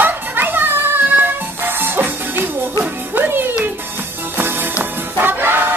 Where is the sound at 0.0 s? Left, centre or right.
Right.